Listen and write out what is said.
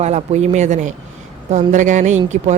పొయ్యి మీదనే తొందరగానే ఇంకిపో.